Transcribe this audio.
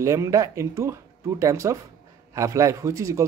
Lambda into 2 times of half life, which is equal।